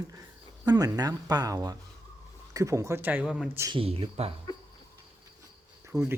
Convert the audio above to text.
มันเหมือนน้ำเปล่าอ่ะ คือผมเข้าใจว่ามันฉี่หรือเปล่า ดูดิ